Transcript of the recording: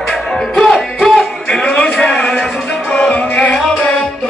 Toi, toi.